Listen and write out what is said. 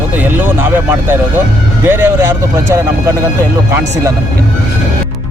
ಎಲ್ಲವೂ ನಾವೇ ಮಾಡ್ತಾ ಇರೋದು. ಬೇರೆಯವರು ಯಾರ್ದು ಪ್ರಚಾರ ನಮ್ಮ ಕಣ್ಣಿಗಂತೂ ಎಲ್ಲೂ ಕಾಣಿಸಿಲ್ಲ ನಮಗೆ.